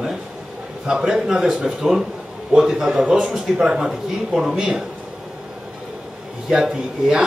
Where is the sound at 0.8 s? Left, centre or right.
Centre.